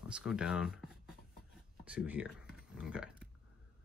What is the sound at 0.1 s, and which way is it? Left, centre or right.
Speech, centre.